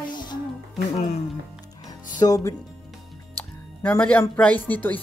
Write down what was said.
So, normally ang price nito is